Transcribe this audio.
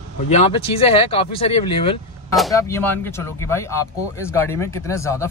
और यहाँ पे चीज़ें हैं काफ़ी सारी अवेलेबल। यहाँ पे आप ये मान के चलो कि भाई आपको इस गाड़ी में कितने ज़्यादा।